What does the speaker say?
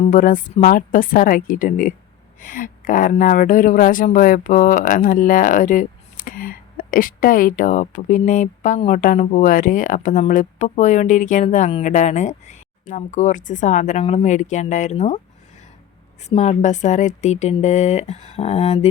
Mampuram smart ബസാറാക്കിയിട്ടുണ്ട്. കാരണം അവിടെ ഒരു പ്രാവശ്യം പോയപ്പോൾ നല്ല ഒരു ഇഷ്ടമായിട്ടോ. അപ്പോൾ പിന്നെ ഇപ്പം അങ്ങോട്ടാണ് പോവാറ്. അപ്പോൾ നമ്മളിപ്പോൾ പോയിക്കൊണ്ടിരിക്കുന്നത് അങ്ങോട്ടാണ്. നമുക്ക് കുറച്ച് സാധനങ്ങൾ മേടിക്കാനുണ്ടായിരുന്നു. സ്മാർട്ട് ബസാർ എത്തിയിട്ടുണ്ട്.